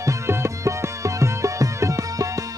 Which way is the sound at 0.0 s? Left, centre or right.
Right.